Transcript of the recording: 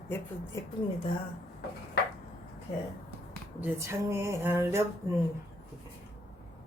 예쁩니다. 이렇게 이제 장미,